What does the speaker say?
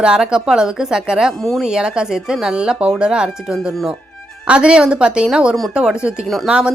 ஒரு அரை கப் அளவுக்கு சர்க்கரை, 3 ஏலக்காய் சேர்த்து நல்லா பவுடராக அரைச்சிட்டு வந்துடணும். அதிலே வந்து பார்த்தீங்கன்னா ஒரு முட்டை உடச்சி ஊற்றிக்கணும். நான் வந்து